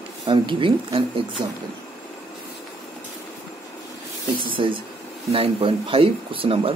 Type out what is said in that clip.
I am giving an example. Exercise 9.5, question number